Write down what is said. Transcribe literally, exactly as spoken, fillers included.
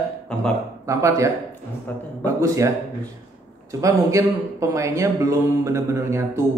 Lampard. Lampard ya. Lampard ya. Bagus ya. Bagus. Cuma mungkin pemainnya belum benar-benar nyatu.